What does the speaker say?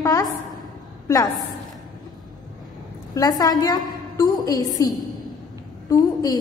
पास, plus आ गया 2ac।